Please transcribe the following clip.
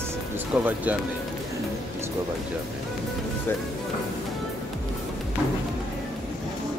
Discover Germany. Discover Germany.